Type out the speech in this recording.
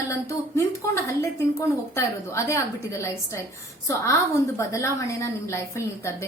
ಅಲ್ಲಂತೂ ನಿಂತ್ಕೊಂಡು ಅಲ್ಲೇ ತಿನ್ಕೊಂಡು ಹೋಗ್ತಾ ಇರೋದು, ಅದೇ ಆಗ್ಬಿಟ್ಟಿದೆ life style. So ಆ ಒಂದು ಬದಲಾವಣೆನ ನಿಮ್ ಲೈಫಲ್ಲಿ ನೀವು ತರಬೇಕು.